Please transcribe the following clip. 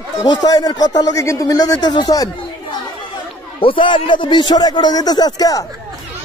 হুসাইনের কথা লোকে কিন্তু মিলে যাইতেছে। হোসাইন, হোসাইন এটা তো বিশ্ব রেকর্ড হয়ে যেতেছে আজকে।